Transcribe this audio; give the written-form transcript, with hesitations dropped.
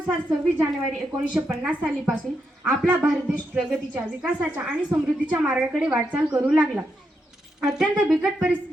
26 जानेवारी 1950 सालीपासून आपला भारत देश प्रगतीच्या, विकासाच्या आणि समृद्धीच्या मार्गाकडे वाटचाल करू लागला. अत्यंत बिकट परिस्थिती.